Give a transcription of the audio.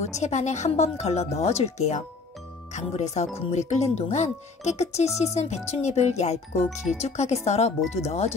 채반에 한번 걸러 넣어줄게요. 강불에서 국물이 끓는 동안 깨끗이 씻은 배춧잎을 얇고 길쭉하게 썰어 모두 넣어주세요.